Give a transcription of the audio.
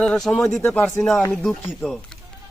সময় দিতে পারছি না, আমি দুঃখিত।